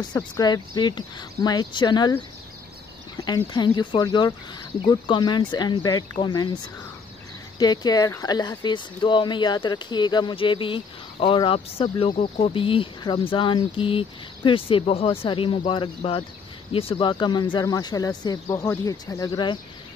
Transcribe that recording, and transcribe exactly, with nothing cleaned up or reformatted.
Subscribe it my channel and thank you for your good comments and bad comments. Take care, अल्लाह हाफिज़। दुआओं में याद रखिएगा मुझे भी और आप सब लोगों को भी रमज़ान की फिर से बहुत सारी मुबारकबाद। ये सुबह का मंज़र माशाल्लाह से बहुत ही अच्छा लग रहा है।